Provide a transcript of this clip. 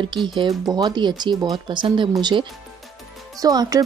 की है, बहुत ही अच्छी, बहुत पसंद है मुझे। So after